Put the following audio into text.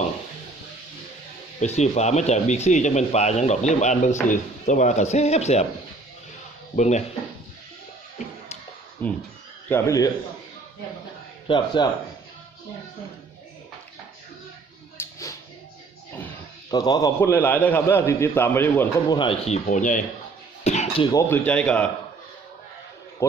ไปซื้อปลามาจากบิ๊กซี จักแม่นปลาหยังดอก ลืมอ่านเบิ่งชื่อ แต่ว่าก็แซ่บแซ่บ เบิ่งแหน่ แซ่บอีหลี แซ่บแซ่บ ก็ขอขอบคุณหลายๆ เด้อครับเด้อ ที่ติดตามพ่อใหญ่อ้วนคนผู้ฮ้ายขี้โผใหญ่ ถืกอกถืกใจก็ก